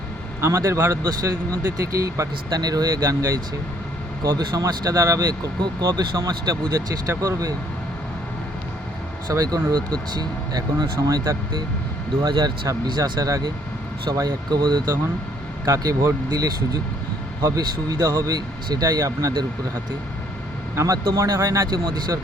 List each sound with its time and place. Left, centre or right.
0.4 s a man's voice: right
1.2 s speech: right
2.6 s speech: right
3.1 s speech: right
5.5 s speech: right
9.3 s speech: right
9.6 s speech: right
14.1 s speech: right
15.6 s speech: right
17.6 s speech: right
20.7 s speech: right
21.3 s a man's voice: right
21.7 s speech: right